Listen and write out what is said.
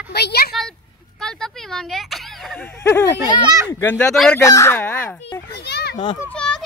भैया कल तो पीवांगे। गंजा तो फिर गंजा है। हाँ।